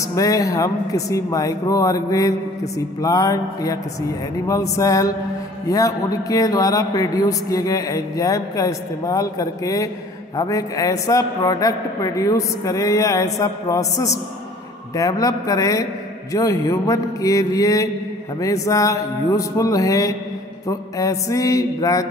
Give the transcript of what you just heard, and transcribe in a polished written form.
इसमें हम किसी माइक्रो ऑर्गेनिज्म, किसी प्लांट या किसी एनिमल सेल या उनके द्वारा प्रोड्यूस किए गए एंजाइम का इस्तेमाल करके हम एक ऐसा प्रोडक्ट प्रोड्यूस करें या ऐसा प्रोसेस डेवलप करें जो ह्यूमन के लिए हमेशा यूज़फुल है। तो ऐसी ब्रांच।